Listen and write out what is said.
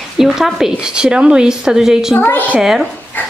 E o tapete. Tirando isso, tá do jeitinho que eu quero.